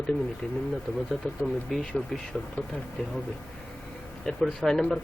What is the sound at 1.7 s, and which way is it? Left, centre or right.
Speech, centre.